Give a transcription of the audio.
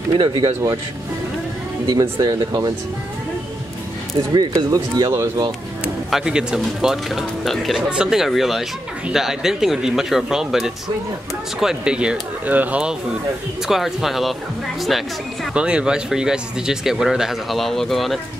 Let me know if you guys watch Demon Slayer in the comments. It's weird because it looks yellow as well. I could get some vodka. No, I'm kidding. Something I realized that I didn't think would be much of a problem, but it's quite big here. Halal food. It's quite hard to find halal snacks. My only advice for you guys is to just get whatever that has a halal logo on it.